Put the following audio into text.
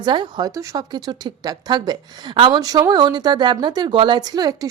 যায় হয়তো সবকিছু ঠিকঠাক থাকবে। এমন সময় অনিতা দেবনাথের গলায় ছিল একটি।